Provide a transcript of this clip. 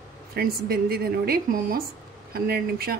Friends, ಬೆಂದಿದೆ ನೋಡಿ ಮೋಮೋಸ್. 12 ನಿಮಿಷ.